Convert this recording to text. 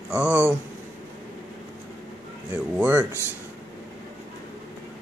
Oh, it works.